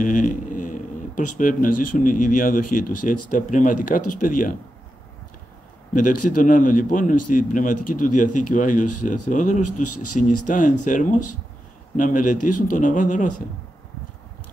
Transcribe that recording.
Πώς πρέπει να ζήσουν οι διάδοχοί τους, έτσι, τα πνευματικά τους παιδιά. Μεταξύ των άλλων λοιπόν, στην πνευματική του διαθήκη ο Άγιος Θεόδωρος τους συνιστά ενθέρμως να μελετήσουν τον Αββά Δωρόθεο.